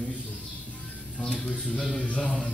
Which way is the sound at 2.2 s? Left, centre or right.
Left.